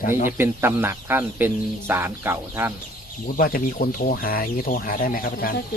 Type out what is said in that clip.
อันนี้จะเป็นตำหนักท่านเป็นศาลเก่าท่าน สมมติว่าจะมีคนโทรหาอย่างนี้โทรหาได้ไหมครับอาจารย์?